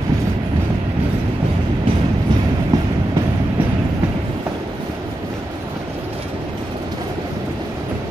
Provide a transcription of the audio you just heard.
(no speech)